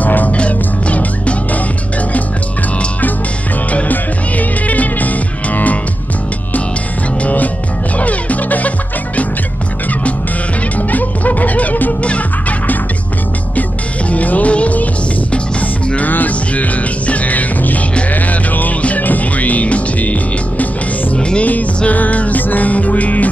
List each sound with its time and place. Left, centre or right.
0.0 s music: left
3.9 s music: left
8.0 s music: left
10.8 s music: left
14.1 s music: left
16.0 s music: left
18.8 s music: left
21.2 s music: left
21.5 s music: left